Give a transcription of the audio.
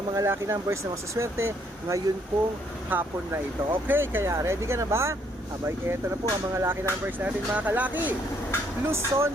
Mga lucky numbers na masaswerte ngayon pong hapon na ito. Okay, kaya ready ka na ba? Abay, eto na po ang mga lucky numbers natin, mga kalaki. Luzon.